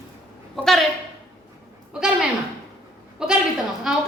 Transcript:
உட்காரு உட்காரு மேமா, உட்காரு தங்கம். ஆ.